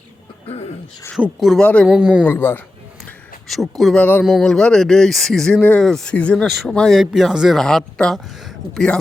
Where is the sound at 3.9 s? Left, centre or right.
Left.